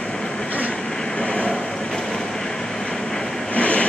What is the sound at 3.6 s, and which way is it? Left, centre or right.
Vehicle, left.